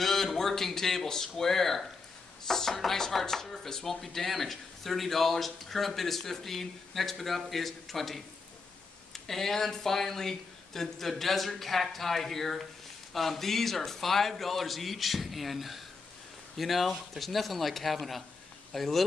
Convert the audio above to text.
Good working table, square. Nice hard surface, won't be damaged. $30. Current bid is 15. Next bid up is 20. And finally, the desert cacti here. These are $5 each, and you know, there's nothing like having a little